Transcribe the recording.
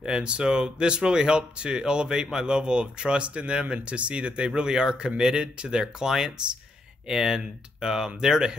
And so this really helped to elevate my level of trust in them and to see that they really are committed to their clients and there to